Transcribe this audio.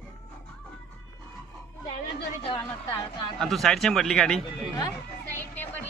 Driver જોડે જવાનો તારો તો. આ તું સાઈડ છે બદલી ગાડી? હા? સાઈડ.